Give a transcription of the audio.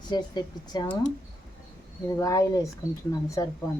చేసి తెప్పించాము. ఇది ఆయిల్ వేసుకుంటున్నాను సరిపోను.